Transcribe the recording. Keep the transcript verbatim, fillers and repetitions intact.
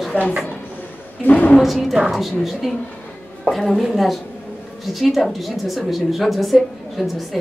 Zvikanzi, imimi mochiita kuti zvinhu zvidii kana muinazvo, zvichiita kuti zvidzoserwe, zvinhu zvodzose zvodzose.